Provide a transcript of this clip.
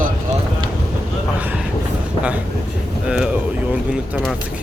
Yorgunluktan artık.